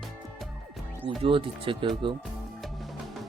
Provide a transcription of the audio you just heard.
পুজোও দিচ্ছে কেউ কেউ।